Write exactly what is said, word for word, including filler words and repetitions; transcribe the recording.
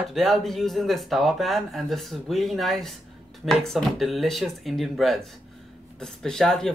Today I'll be using this tawa pan, and this is really nice to make some delicious Indian breads. The specialty of